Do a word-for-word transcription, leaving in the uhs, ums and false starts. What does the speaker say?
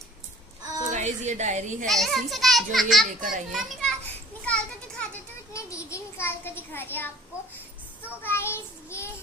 तो गाइस ये डायरी है ऐसी जो ये लेकर आई है। निकाल निकाल कर दिखा देती हूँ, इतने दीदी निकाल कर दिखा रही है आपको। सो गाइस ये।